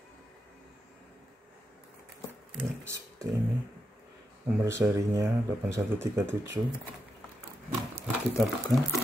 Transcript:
Ya, seperti ini. Nomor serinya 8137. Kita buka.